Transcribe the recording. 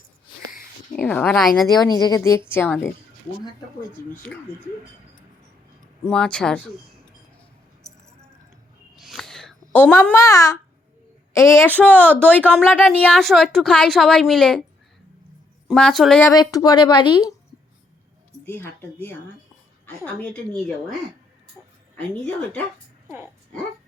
এ বাবা, আয়না দিয়ে আবার নিজেকে দেখছে আমাদের। কোন হাতটা পড়েছি মিশু দেখি? মাছ আর ও মাম্মা, এই এসো, দই কমলাটা নিয়ে আসো, একটু খাই সবাই মিলে। মা চলে যাবে একটু পরে বাড়ি। দে হাতটা দে আমার, আমি এটা নিয়ে যাবো। হ্যাঁ, আমি নিয়ে যাবো এটা। হ্যাঁ।